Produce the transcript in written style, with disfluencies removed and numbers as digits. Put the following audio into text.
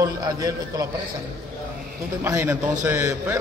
Ayer que lo apresan. ¿Tú te imaginas? Entonces, pero.